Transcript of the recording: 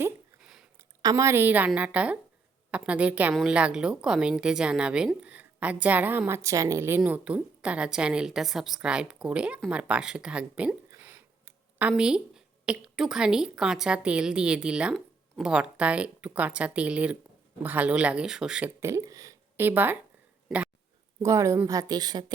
আমার এই রান্নাটা আপনাদের কেমন লাগলো কমেন্টে জানাবেন। আর যারা আমার চ্যানেলে নতুন তারা চ্যানেলটা সাবস্ক্রাইব করে আমার পাশে থাকবেন। আমি একটুখানি কাঁচা তেল দিয়ে দিলাম, ভর্তায় একটু কাঁচা তেলের ভালো লাগে, সর্ষের তেল। এবার গরম ভাতের সাথে।